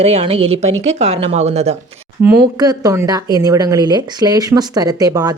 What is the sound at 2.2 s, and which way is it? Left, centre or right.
Speech, centre.